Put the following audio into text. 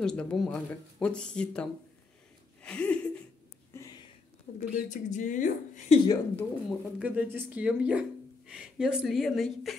Нужна бумага. Вот сидит там. Отгадайте, где я? Я дома. Отгадайте, с кем я? Я с Леной.